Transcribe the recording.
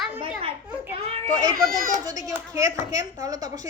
তো এই পর্যন্ত যদি কেউ খেয়ে থাকেন তাহলে তো অবশ্যই।